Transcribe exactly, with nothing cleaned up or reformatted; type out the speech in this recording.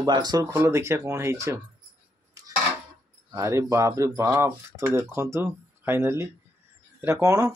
ବାକ୍ସରୁ ଖୋଲ, ଦେଖିବା କ'ଣ ହେଇଛି। ଆଉ ଆରେ ବାପରେ ବାପ! ତ ଦେଖନ୍ତୁ, ଫାଇନାଲି ଏଇଟା କ'ଣ?